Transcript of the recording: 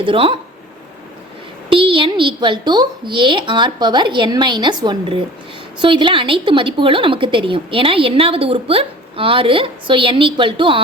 எழுதுகிறோம். Tn equal to a r power n minus 1. So இதில் அனைத்து மதிப்புகளும் நமக்கு தெரியும். ஏன்னா என்னாவது உறுப்பு 6. So n equal to